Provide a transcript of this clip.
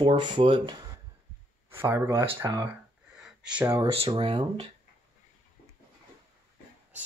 4-foot fiberglass tower shower surround.